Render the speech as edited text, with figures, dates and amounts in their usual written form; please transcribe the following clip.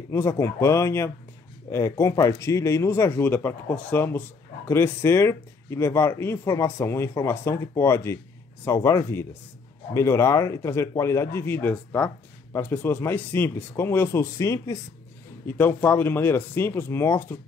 Nos acompanha, compartilha e nos ajuda para que possamos crescer e levar informação, uma informação que pode salvar vidas, melhorar e trazer qualidade de vidas, tá? Para as pessoas mais simples. Como eu sou simples, então falo de maneira simples, mostro.